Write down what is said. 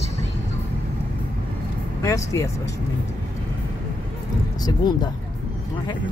Mas que é, Brito. A segunda? Não é?